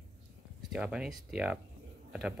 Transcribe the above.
Setiap apa ini? Setiap ada.